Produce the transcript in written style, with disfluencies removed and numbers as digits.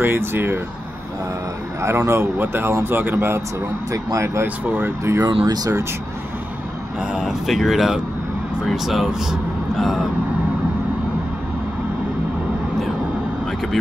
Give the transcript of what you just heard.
Trades here. I don't know what the hell I'm talking about, so don't take my advice for it. Do your own research. Figure it out for yourselves. Yeah, I could be